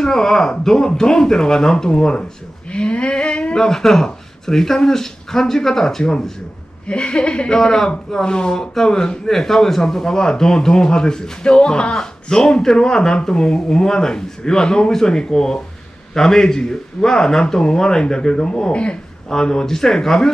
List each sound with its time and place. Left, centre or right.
0.0 s speech: centre
3.5 s speech: centre
6.9 s speech: left
7.5 s speech: centre